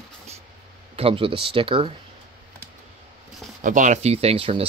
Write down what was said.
Comes with a sticker. I bought a few things from this